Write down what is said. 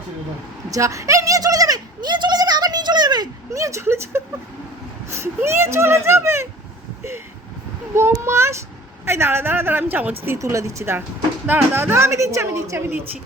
যা, এই নিয়ে চলে যাবে, নিয়ে চলে যাবে, আবার নিয়ে চলে যাবে, নিয়ে চলে যাবে, নিয়ে চলে যাবে। বোমাস, এই দাঁড়া দাঁড়া দাঁড়া, আমি চামচ দিয়ে তুলে দিচ্ছি, দাঁড়া দাঁড়া দাঁড়া দাঁড়া, আমি দিচ্ছি, আমি দিচ্ছি, আমি দিচ্ছি।